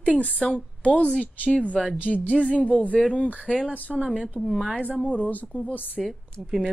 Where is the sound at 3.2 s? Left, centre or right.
Right.